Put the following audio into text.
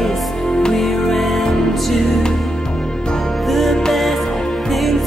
We ran to the best things.